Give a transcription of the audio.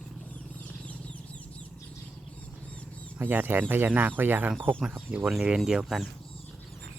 พญาแถนพญานาคพญาคังคกนะครับ อยู่บริเวณเดียวกัน